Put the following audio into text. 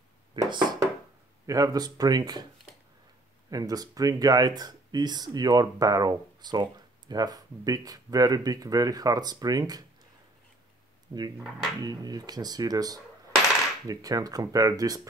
This. You have the spring, and the spring guide is your barrel. So you have big, very big, very hard spring. You can see this. You can't compare this.